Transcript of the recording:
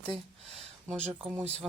Може, комусь.